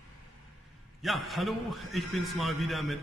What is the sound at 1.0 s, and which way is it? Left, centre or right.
A man's voice, centre.